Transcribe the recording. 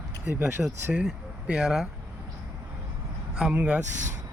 এই পাশে হচ্ছে পেয়ারা, আম গাছ।